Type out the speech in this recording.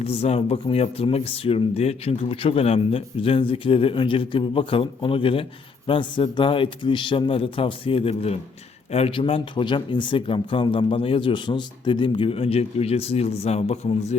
Yıldızname bakımı yaptırmak istiyorum diye. Çünkü bu çok önemli. Üzerinizdekileri öncelikle bir bakalım. Ona göre ben size daha etkili işlemler de tavsiye edebilirim. Ercüment Hocam Instagram kanalından bana yazıyorsunuz. Dediğim gibi öncelikle ücretsiz yıldızname bakımınızı